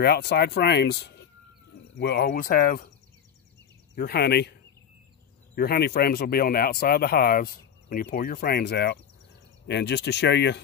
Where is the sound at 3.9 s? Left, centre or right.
Left.